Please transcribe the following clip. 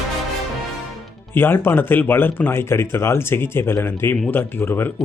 யாழ்ப்பாணத்தில் வளர்ப்பு நாய் கடித்ததால் சிகிச்சை பலனின்றி மூதாட்டி ஒருவர்